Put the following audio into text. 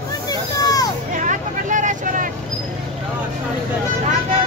हाथ पकड़ ले।